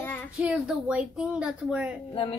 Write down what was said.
Here's the white thing. That's where. Let me.